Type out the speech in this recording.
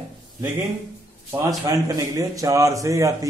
लेकिन 5 फाइंड करने के लिए 4 से या 3।